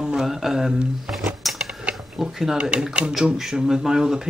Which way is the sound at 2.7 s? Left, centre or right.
Right.